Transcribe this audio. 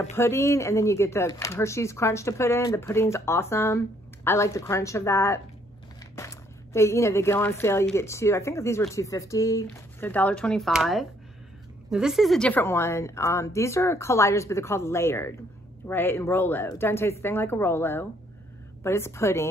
Pudding, and then you get the Hershey's Crunch to put in. The pudding's awesome. I like the crunch of that. They, you know, they go on sale. You get two. I think these were $2.50. They're $1.25. Now this is a different one. These are colliders, but they're called layered, right? And Rolo. Doesn't taste a thing like a Rolo, but it's pudding.